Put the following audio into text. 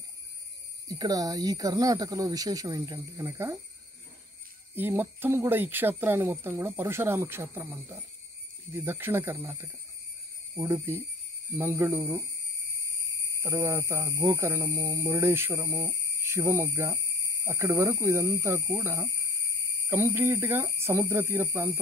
ఇక్కడ ఈ కర్ణాటకలో విశేషం ఏంటంటే కనుక ఈ మొత్తం కూడా ఈ క్షేత్రాన్ని మొత్తం కూడా పరశురామ క్షేత్రం అంటారు. ఇది దక్షిణ కర్ణాటక, ఉడుపి, మంగళూరు, తర్వాత గోకర్ణము, మురుడేశ్వరము, శివమొగ్గ, అక్కడి వరకు ఇదంతా కూడా కంప్లీట్గా సముద్ర తీర ప్రాంతం.